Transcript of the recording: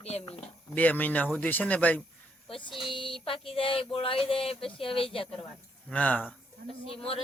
2 મહિના. 2 મહિના સુધી છે ને ભાઈ. પછી પાકી જાય, બોળ આવી જાય, પછી હવેજા કરવાના. પછી મોર.